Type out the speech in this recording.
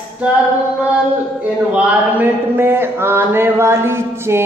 External environment में आने वाली।